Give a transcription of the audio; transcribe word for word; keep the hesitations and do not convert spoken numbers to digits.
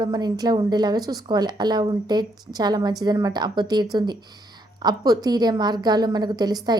మన ఇంట్లో ఉండేలాగా చూసుకోవాలి. అలా ఉంటే చాలా మంచిదనమాట. అప్పు తీరుతుంది. అప్పు తీరే మార్గాలు మనకు తెలుస్తాయి.